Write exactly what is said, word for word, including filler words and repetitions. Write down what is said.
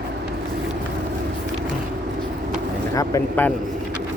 นี่นะครับเป็นแป้น